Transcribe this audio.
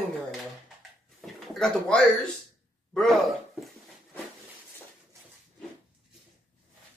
With me right now. I got the wires, bruh.